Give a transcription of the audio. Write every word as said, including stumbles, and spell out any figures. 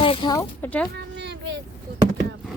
খাও এটা। আমি বিস্কুট খাবো।